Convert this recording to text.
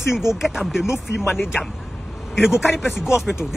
Person go get am, they no fit manage am. They go carry person go hospital.